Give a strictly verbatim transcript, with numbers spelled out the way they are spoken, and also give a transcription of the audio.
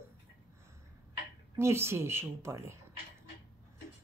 Не все еще упали.